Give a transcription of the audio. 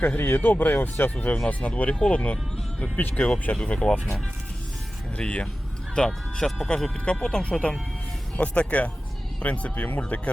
Гріє добре, ось зараз вже в нас на дворі холодно. Ну, пічка взагалі дуже класно гріє. Так, зараз покажу під капотом, що там. Ось таке, в принципі,.